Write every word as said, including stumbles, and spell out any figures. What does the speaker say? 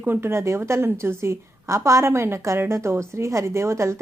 కుంటున్న దేవతలను చూసి అపారమైన కరుణతో శ్రీహరి దేవతలతో.